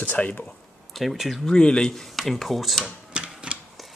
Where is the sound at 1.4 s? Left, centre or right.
Centre.